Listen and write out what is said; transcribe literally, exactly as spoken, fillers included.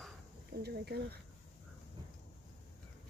On dirait un canard.